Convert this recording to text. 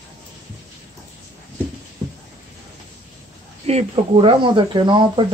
Y procuramos de que no perdamos.